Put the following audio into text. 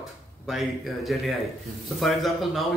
by GenAI. So for example, now.